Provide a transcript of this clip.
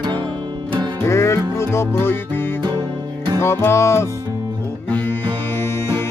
El fruto prohibido jamás comí.